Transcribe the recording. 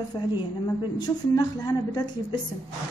فعليا. لما بنشوف النخلة هنا بدأت لي باسم.